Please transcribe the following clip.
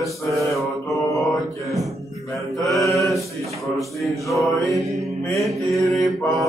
Θεοτόκε, μετέστης προς την ζωή, μητήρη.